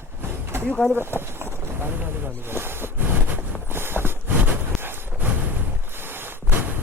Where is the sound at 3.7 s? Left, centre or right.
Right.